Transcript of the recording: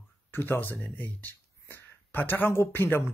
2008. Patakangopinda.